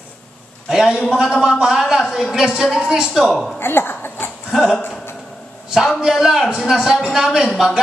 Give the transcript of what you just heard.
Kaya yung mga namamahala sa Iglesia ni Cristo, Ala. Sound the alarm, sinasabi namin,